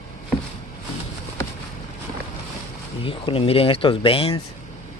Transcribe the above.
Híjole, miren estos Vans.